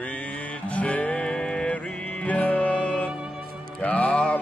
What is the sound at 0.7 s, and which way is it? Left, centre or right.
Music, left.